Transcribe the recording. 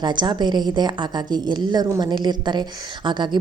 ರಜಾ ಬೇರೆ ಇದೆ, ಹಾಗಾಗಿ ಎಲ್ಲರೂ ಮನೇಲಿರ್ತಾರೆ. ಹಾಗಾಗಿ.